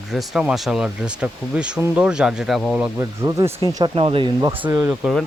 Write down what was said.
ড্রেসটা। মাশাআল্লাহ, ড্রেসটা খুবই সুন্দর। যার যেটা ভালো লাগবে দ্রুত স্ক্রিনশট নিয়ে আমাদের ইনবক্সে যোগাযোগ করবেন।